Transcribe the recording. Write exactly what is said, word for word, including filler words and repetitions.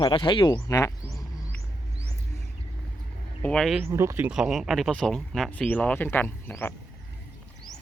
ใหม่ก็ใช้อยู่นะ เอาไว้บรรทุกสิ่งของอเนกประสงค์นะสี่ล้อเช่นกันนะครับ